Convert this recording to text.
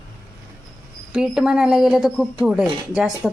पीठ म्हणायला गेलं तर खूप थोडं आहे, जास्त.